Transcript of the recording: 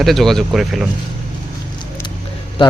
সাথে যোগাযোগ করে ফেলুন।